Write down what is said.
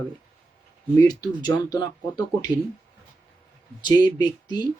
মৃত্যুর যন্ত্রণা কত কঠিন, যে ব্যক্তি।